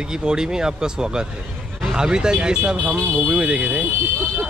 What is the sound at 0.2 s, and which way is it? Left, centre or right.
Speech, centre.